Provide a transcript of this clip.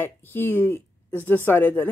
He has decided that,